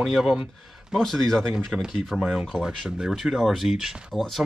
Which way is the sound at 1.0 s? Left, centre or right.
Centre.